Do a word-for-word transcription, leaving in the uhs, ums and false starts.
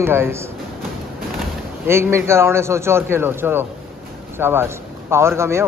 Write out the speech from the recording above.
Guys, एक minute का round है, सोचो और खेलो। चलो शाबाश, पावर कमी है।